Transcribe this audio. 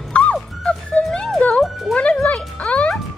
Oh, a flamingo? One of my own?